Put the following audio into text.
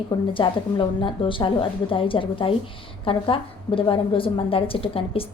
మీకున్న జాతకంలో ఉన్న దోషాలు అద్భుతాయి జరుగుతాయి. కనుక బుధవారం రోజు మందార చెట్టు కనిపిస్తే.